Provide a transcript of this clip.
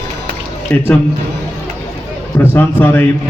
HM Prashant സാറേയും.